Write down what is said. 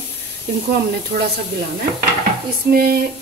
इनको हमने थोड़ा सा गलाना है। इसमें।